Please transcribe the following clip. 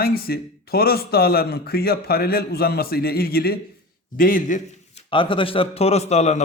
Hangisi Toros Dağları'nın kıyıya paralel uzanması ile ilgili değildir? Arkadaşlar, Toros Dağları'na